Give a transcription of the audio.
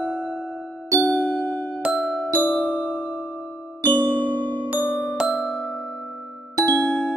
(no speech)